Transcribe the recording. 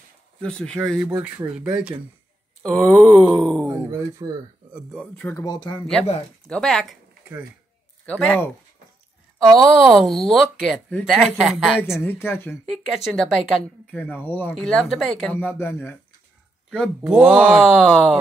Just to show you, he works for his bacon. Oh. Are you ready for a trick of all time? Yep. Go back. Go back. Okay. Go back. Oh, look at that. He's catching the bacon. He's catching. He's catching the bacon. Okay, now hold on. He loved the bacon. I'm not done yet. Good boy. Whoa.